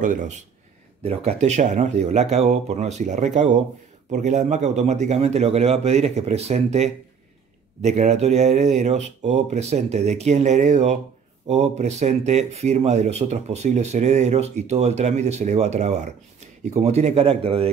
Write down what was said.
De los castellanos, le digo, la cagó, por no decir la recagó, porque la ANMAC automáticamente lo que le va a pedir es que presente declaratoria de herederos o presente de quién la heredó o presente firma de los otros posibles herederos y todo el trámite se le va a trabar. Y como tiene carácter de